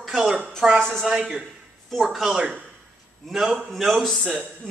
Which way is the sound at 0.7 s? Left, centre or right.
Centre.